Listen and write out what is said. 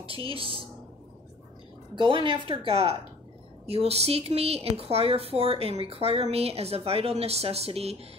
Maltese. Going after God. You will seek me, inquire for, and require me as a vital necessity.